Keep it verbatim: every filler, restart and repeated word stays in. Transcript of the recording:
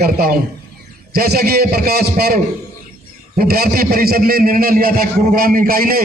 करता हूं। जैसा कि ये प्रकाश पर्व विद्यार्थी परिषद ने निर्णय लिया था, गुरुग्राम इकाई ने।